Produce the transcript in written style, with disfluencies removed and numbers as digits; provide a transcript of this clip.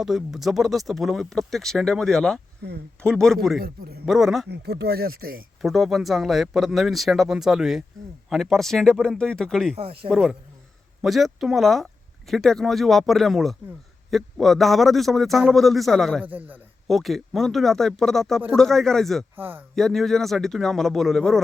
तो जबरदस्त फुलं, म्हणजे प्रत्येक शेंड्यामध्ये याला फुल भरपूर आहे. भरपूर आहे. बरोबर ना? फुटवा जास्त आहे. फुटवा पण चांगला आहे, परत नवीन शेंडा पण चालू आहे आणि पार शेंड्यापर्यंत इथं कळी आहे. बरोबर. म्हणजे तुम्हाला ही टेक्नॉलॉजी वापरल्यामुळं एक 10-12 दिवसामध्ये चांगला बदल दिसायला लागलाय. बदल झालाय. ओके, म्हणून तुम्ही आता परत आता पुढं काय करायचं या नियोजनासाठी तुम्ही आम्हाला बोलवलंय, बरोबर?